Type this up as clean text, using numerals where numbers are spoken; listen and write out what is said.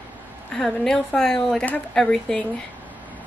I have a nail file, like I have everything.